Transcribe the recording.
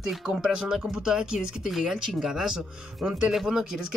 Te compras una computadora, quieres que te llegue al chingadazo. Un teléfono quieres que